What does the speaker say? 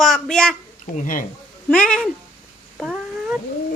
อกเบียร์ กุ้งแห้ง แม่นป๊าด